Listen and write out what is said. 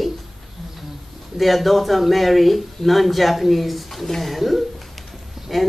Their daughter marry non-Japanese man, and